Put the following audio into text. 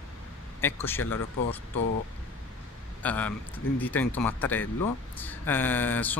Eccoci all'aeroporto di Trento Mattarello.